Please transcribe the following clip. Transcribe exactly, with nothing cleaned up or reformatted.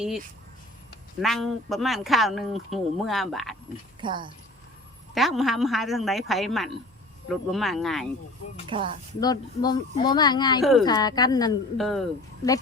นั่งประมาณข้าวหนึ่งหูเมื่อบาท ค่ะ จักมาหามาหาทางไหนไผมันรถบ่มาง่าย ค่ะ รถบ่บ่มาง่ายผู้ขากันนั่น เออ ได้